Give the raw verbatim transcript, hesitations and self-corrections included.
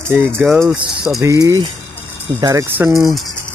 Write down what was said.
ये गर्ल्स अभी डायरेक्शन।